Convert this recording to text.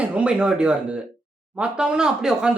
ரொம்ப இன்னோவேட்டிவாக இருந்தது. மற்றவங்களாம் அப்படியே உட்காந்து.